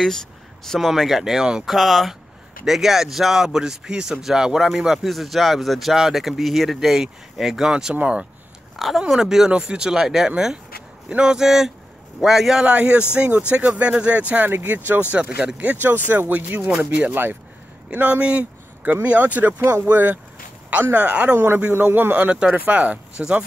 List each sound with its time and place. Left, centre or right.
0.7 s a man's voice: centre
8.7 s a man's voice: centre
12.6 s speech: right
14.3 s speech: right
15.8 s speech: right
21.7 s speech: right; by 23.4 s centre